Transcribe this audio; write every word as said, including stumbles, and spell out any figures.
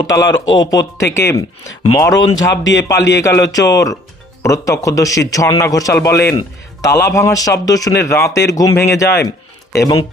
দোতলার ওপর থেকে মরণ ঝাঁপ দিয়ে পালিয়ে গেল চোর। প্রত্যক্ষদর্শী ঝর্ণা ঘোষাল বলেন, তালা ভাঙার শব্দ শুনে রাতের ঘুম ভেঙে যায় এবং।